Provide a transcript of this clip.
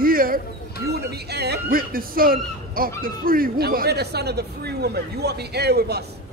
Here. You wouldn't be heir with the son of the free woman. And we're the son of the free woman. You won't be heir with us.